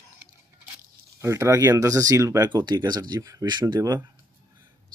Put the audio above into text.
Ultra की अंदर से सील पैक होती है कैसेट जी। विष्णु देवा।